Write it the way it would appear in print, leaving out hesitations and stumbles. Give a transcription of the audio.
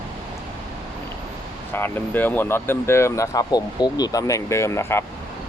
คานเดิมๆหัวน็อตเดิมๆนะครับผมปุ๊กอยู่ตำแหน่งเดิมนะครับ